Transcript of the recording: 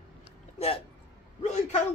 That really kind of